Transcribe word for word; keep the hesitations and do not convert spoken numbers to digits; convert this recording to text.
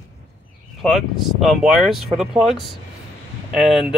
Plugs, um, wires for the plugs, and